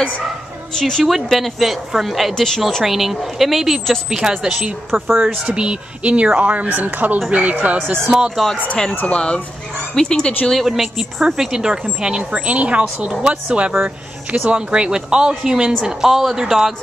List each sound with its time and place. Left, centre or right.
0.7 s speech: centre
1.0 s speech: centre
2.3 s speech: centre
2.8 s speech: centre
4.1 s speech: centre
5.5 s speech: right
6.7 s speech: right
8.1 s speech: centre
9.0 s speech: left
10.8 s speech: centre
12.3 s speech: right; by 16.7 s centre